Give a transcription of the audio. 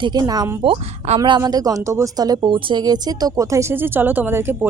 থেকে নামবো। আমরা আমাদের গন্তব্যস্থলে পৌঁছে গেছি। তো কোথায় এসেছি চলো তোমাদেরকে।